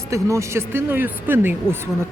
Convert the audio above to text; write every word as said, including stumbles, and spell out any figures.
Стегно з частиною спини. Ось воно.